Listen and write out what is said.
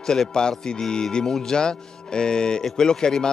Tutte le parti di Muggia e quello che è rimasto.